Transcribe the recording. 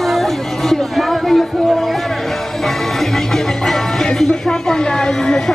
She is mopping the pool. This is a tough one, guys. This is a tough